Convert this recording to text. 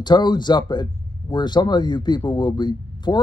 Toads up at where some of you people will be.